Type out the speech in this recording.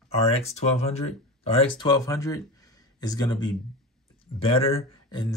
RX 1200. RX 1200 is going to be better in